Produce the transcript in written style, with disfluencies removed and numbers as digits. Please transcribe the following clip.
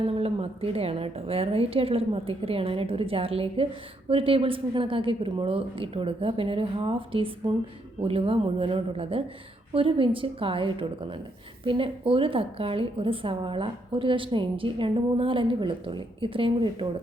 നമ്മളുടെ മത്തിയുടെയാണ് കേട്ടോ. വെറൈറ്റി ആയിട്ടുള്ളൊരു മത്തിക്കറിയാണ്. അതിനായിട്ട് ഒരു ജാറിലേക്ക് 1 ടേബിൾ സ്പൂൺ കണക്കാക്കി കുരുമുളക് ഇട്ട് കൊടുക്കുക. പിന്നെ ഒരു ഹാഫ് ടീസ്പൂൺ ഉലുവ മുഴുവനോടുള്ളത്, ഒരു പിഞ്ച് കായ ഇട്ട് കൊടുക്കുന്നുണ്ട്. പിന്നെ ഒരു തക്കാളി, ഒരു സവാള, ഒരു കഷ്ണം ഇഞ്ചി, 2-3 അല്ലി വെളുത്തുള്ളി ഇത്രയും കൂടി ഇട്ട് കൊടുക്കുക.